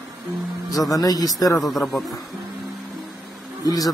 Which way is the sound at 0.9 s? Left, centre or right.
Left.